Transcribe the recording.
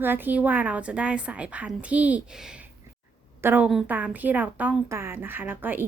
พื่อที่ว่าเราจะได้สายพันธุ์ที่ ตรงตามที่เราต้องการนะคะ แล้วก็อีก